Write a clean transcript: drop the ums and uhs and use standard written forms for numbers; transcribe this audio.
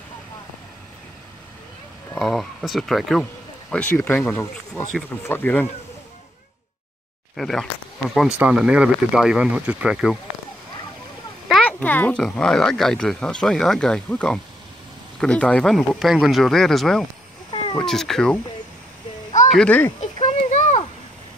Oh, this is pretty cool. Let's see the penguins. I'll see if I can flip you around. There they are. There's one standing there about to dive in, which is pretty cool. That guy. There's loads of, aye, that guy, Drew. That's right, that guy. Look at him. He's going to dive in. We've got penguins over there as well, which is cool. Oh, good, eh? He's coming off.